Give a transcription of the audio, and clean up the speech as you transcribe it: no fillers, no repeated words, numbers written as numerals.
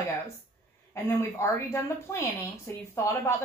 Legos. And then we've already done the planning, so you've thought about the